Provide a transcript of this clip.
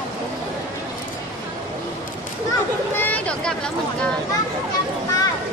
ไม่เดี๋ยวกลับแล้วเหมือนกัน